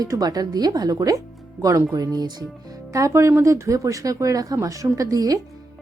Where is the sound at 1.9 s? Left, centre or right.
Right.